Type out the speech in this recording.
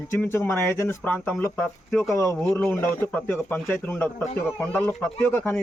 ఇంచుమించుగా మన ఏజెన్సీ ప్రాంతంలో ప్రతి ఒక్క ఊర్లో ఉండవచ్చు, ప్రతి ఒక్క పంచాయతీలో ఉండవచ్చు, ప్రతి ఒక్క కొండల్లో ప్రతి ఒక్క.